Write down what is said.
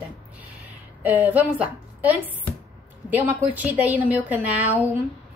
Vamos lá. Antes, dê uma curtida aí no meu canal.